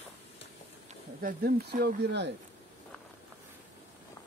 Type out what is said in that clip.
Это дым все убирает.